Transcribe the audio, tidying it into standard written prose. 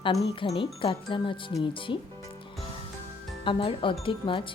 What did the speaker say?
আমি এখানে কাতলা মাছ নিয়েছি। আমার অর্ধেক মাছ।